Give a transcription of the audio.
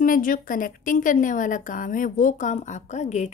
में जो कनेक्टिंग करने वाला काम है वो काम आपका गेट।